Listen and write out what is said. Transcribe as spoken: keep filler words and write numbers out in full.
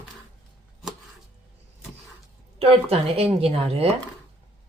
Dört tane enginarı.